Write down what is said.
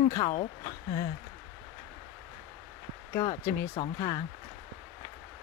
เขา ก็จะมีสองทาง